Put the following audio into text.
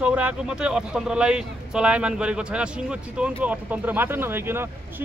सौराको मात्रै अर्थतन्त्रलाई चलायमान गरेको छैन, सिङ्गो चितवनको अर्थतन्त्र मात्रै नभइकन।